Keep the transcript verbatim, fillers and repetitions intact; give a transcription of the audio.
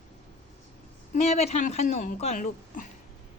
แม่ไปทำขนมก่อนลูก